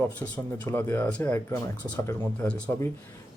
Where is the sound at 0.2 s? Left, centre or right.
Centre.